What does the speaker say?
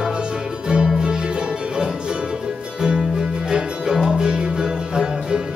Has a dog, she won't be lonesome, and the dog she will have.